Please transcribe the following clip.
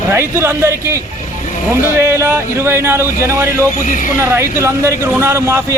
రైతులందరికీ 2024 జనవరి లోపు తీసుకున్న రైతులందరికీ రుణాలు మాఫీ.